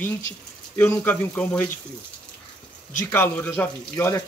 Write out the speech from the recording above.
20, eu nunca vi um cão morrer de frio. De calor eu já vi. E olha aqui.